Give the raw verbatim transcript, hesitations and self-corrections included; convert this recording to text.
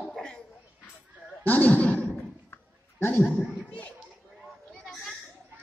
Nani. Nani.